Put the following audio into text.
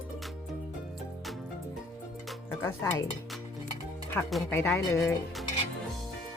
แล้วก็ใส่ ผักลงไปได้เลย